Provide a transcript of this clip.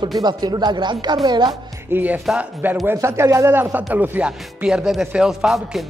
Últimas tiene una gran carrera y esa vergüenza te había de dar Santa Lucía. Pierde Deseos Fab, quien